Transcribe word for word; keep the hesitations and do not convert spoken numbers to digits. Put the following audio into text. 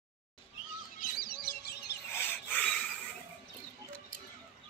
(no speech)